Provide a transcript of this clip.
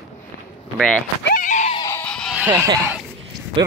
Bruh.